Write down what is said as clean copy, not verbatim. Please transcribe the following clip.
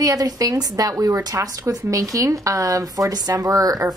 The other things that we were tasked with making for December or